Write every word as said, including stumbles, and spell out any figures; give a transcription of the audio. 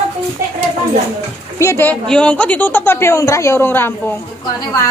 Piye, Dek? Ya engko ditutup to, Dek, wong trah ya urung rampung.